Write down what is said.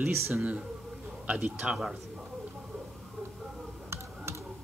Listened at the tabard.